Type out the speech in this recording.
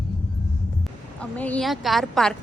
અમે અહીંયા car park.